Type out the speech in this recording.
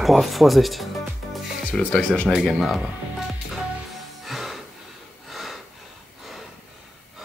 Boah, Vorsicht. Das wird jetzt gleich sehr schnell gehen, ne? Aber.